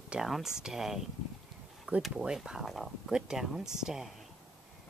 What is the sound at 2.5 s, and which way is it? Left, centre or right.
Speech, centre.